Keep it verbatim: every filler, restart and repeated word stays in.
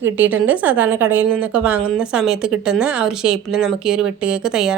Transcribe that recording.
കിട്ടിയിട്ടുണ്ട്. സാധാരണ കടയിൽ നിന്നൊക്കെ വാങ്ങുന്ന സമയത്ത് കിട്ടുന്ന ആ ഒരു ഷേപ്പിൽ നമുക്ക് ഈ ഒരു വെട്ട് കേക്ക് തയ്യാറാ.